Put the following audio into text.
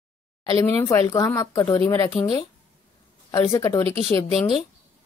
Aluminium foil को हम अब कटोरी में रखेंगे और इसे कटोरी की शेप देंगे।